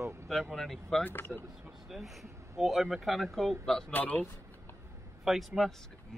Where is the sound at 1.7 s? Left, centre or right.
Centre.